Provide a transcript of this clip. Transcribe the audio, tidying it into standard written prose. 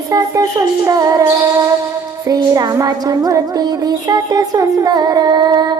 दिसते सुंदर, श्रीरामाची मूर्ती दिसते सुंदर.